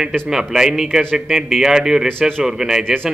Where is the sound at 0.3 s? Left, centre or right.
Centre.